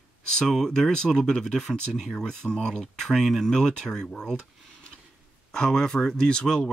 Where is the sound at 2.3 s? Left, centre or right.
Centre.